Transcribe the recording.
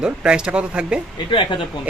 প্রাইসটা কত থাকবে? এটা 1050।